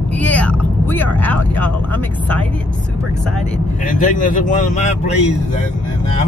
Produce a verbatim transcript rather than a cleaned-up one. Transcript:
Yeah, we are out, y'all. I'm excited, super excited. And taking us to one of my places, and, and I